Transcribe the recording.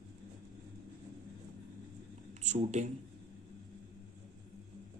Shooting.